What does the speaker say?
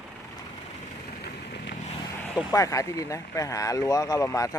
ตรงป้ายขายที่ดินนะ ไปหารั้วก็ประมาณสัก